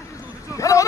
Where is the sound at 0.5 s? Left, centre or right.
Left.